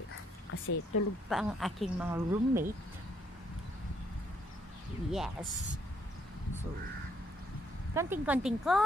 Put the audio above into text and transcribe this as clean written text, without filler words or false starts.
Kasi tulog pa ang aking mga roommate. Yes. So, konting-konting.